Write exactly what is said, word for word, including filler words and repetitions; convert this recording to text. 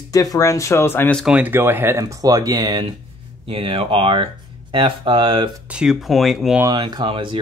Differentials, I'm just going to go ahead and plug in, you know, our f of two point one comma zero.